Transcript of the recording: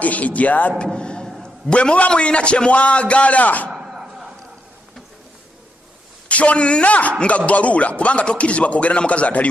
Hijab. Bwe muba mulina kyemwagala kyonna nga darura, kubanga tokkirizibwa kwogera na mukazi atali.